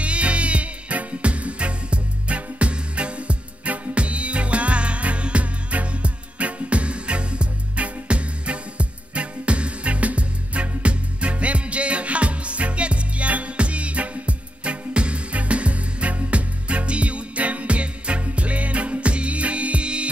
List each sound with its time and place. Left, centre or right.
0.0 s music: right